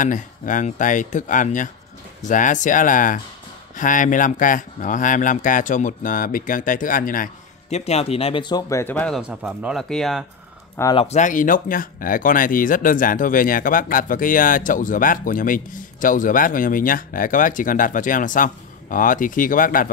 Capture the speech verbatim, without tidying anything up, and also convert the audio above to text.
Này, găng tay thức ăn nhá. Giá sẽ là hai mươi lăm k. Đó, hai mươi lăm k cho một à, bịch găng tay thức ăn như này. Tiếp theo thì nay bên shop về cho bác dòng sản phẩm đó là cái à, à, lọc rác inox nhá. Đấy, con này thì rất đơn giản thôi, về nhà các bác đặt vào cái à, chậu rửa bát của nhà mình, chậu rửa bát của nhà mình nhá. Đấy, các bác chỉ cần đặt vào cho em là xong. Đó, thì khi các bác đặt vào